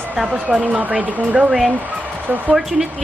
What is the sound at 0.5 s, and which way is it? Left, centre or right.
Speech, centre.